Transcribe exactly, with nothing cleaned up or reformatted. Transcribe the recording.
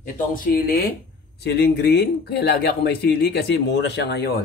Itong sili, siling green. Kaya lagi ako may sili kasi mura siya ngayon.